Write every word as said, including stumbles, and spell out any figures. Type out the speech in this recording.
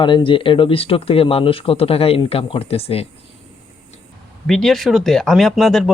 পারেন যে Adobe stock থেকে মানুষ কত টাকা ইনকাম করতেছে। ভিডিওর শুরুতে আমি আপনাদের।